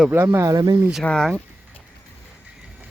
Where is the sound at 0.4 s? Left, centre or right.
Right.